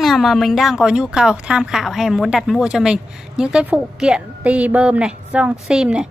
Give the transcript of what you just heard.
Nào mà mình đang có nhu cầu tham khảo hay muốn đặt mua cho mình những cái phụ kiện ti bơm này, gioăng sim này.